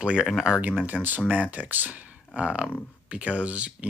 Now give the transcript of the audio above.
An argument in semantics, because, you